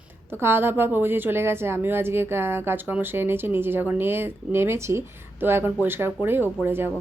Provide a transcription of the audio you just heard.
তো খাওয়া দাওয়ার পর প্রভুজি চলে গেছে, আমিও আজকে কাজকর্ম সেরে নিয়েছি, নিচে যখন নিয়ে নেমেছি তো এখন পরিষ্কার করেই ওপরে যাব।